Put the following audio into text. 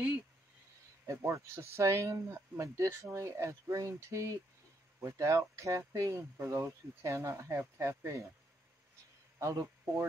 It works the same medicinally as green tea without caffeine for those who cannot have caffeine. I look forward.